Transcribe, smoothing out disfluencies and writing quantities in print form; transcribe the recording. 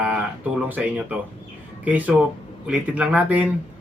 Tulong sa inyo to. Okay, so ulitin lang natin.